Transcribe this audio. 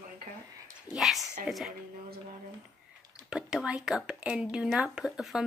Yes. Everybody knows about him. Put the like up and do not put a thumb.